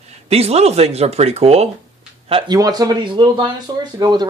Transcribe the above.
These little things are pretty cool. You want some of these little dinosaurs to go with the